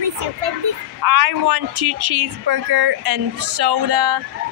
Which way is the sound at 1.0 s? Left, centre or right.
Right.